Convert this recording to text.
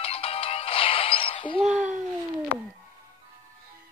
Wow.